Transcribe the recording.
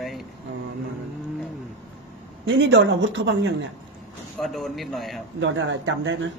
อ๋อ นี่โดนอาวุธเขาบ้างยังเนี่ย ก็โดนนิดหน่อยครับ โดนอะไรจำได้ไหม?